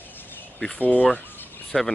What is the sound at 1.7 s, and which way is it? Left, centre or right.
Speech, centre.